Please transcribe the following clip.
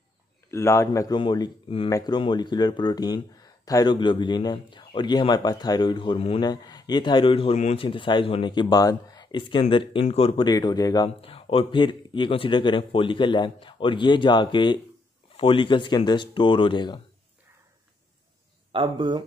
Large macromolecular protein thyroglobulin है और ये हमारे पास थायराइड हार्मोन है। ये thyroid hormone synthesise होने के बाद इसके अंदर इनकॉर्पोरेट हो जाएगा और फिर ये कंसीडर करें फोलिकल है और ये जाके फोलिकल्स के अंदर स्टोर हो जाएगा। अब।